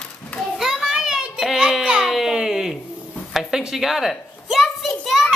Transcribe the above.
Hey! I think she got it. Yes, she did.